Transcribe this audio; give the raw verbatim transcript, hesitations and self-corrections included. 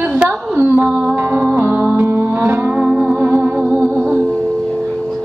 The mall.